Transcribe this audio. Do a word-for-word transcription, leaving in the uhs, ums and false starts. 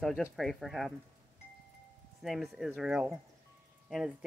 So just pray for him. His name is Israel, and his